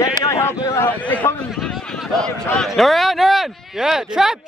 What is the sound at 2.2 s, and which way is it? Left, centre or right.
Speech, centre.